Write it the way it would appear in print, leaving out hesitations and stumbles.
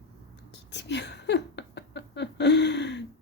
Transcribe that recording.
Gitmiyor.